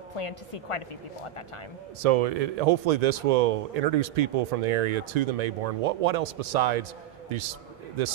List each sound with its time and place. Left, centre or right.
0.2 s a woman's voice: left
2.0 s speech: right